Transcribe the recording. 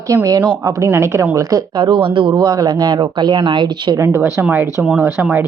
வேணும் அப்படின்னு நினைக்கிறவங்களுக்கு கரு வந்து உருவாகலைங்க, கல்யாணம் ஆயிடுச்சு, 2 வருஷம் ஆயிடுச்சு, 3 வருஷம் ஆயிடுச்சு.